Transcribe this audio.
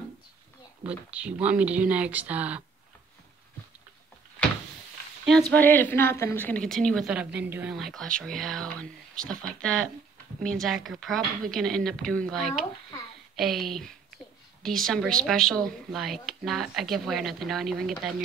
What you want me to do next. Yeah, that's about it. If not, then I'm just going to continue with what I've been doing, like Clash Royale and stuff like that. Me and Zach are probably going to end up doing like a December special, like not a giveaway or nothing. Don't even get that in your